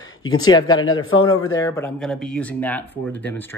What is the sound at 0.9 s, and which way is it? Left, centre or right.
Speech, left.